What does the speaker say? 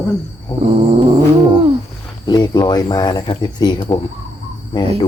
โอ้ เลขลอยมานะครับ FC ครับผม แม่ดู